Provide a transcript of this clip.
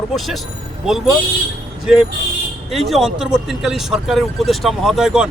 সর্বশেষ বলবো যে এই যে অন্তর্বর্তীকালীন সরকারের উপদেষ্টা মহোদয়গণ।